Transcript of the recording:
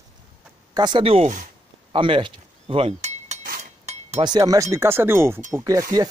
Casca de ovo, a mestra, vem. Vai ser a mestra de casca de ovo, porque aqui é